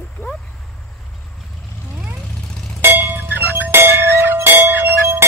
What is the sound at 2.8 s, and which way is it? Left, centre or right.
Music, right.